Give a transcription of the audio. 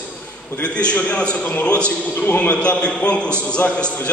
У 2011 році у другому етапі конкурсу захисту.